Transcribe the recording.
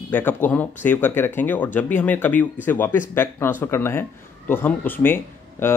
backup को हम save करके रखेंगे और जब भी हमें कभी इसे वापस बैक ट्रांसफ़र करना है तो हम उसमें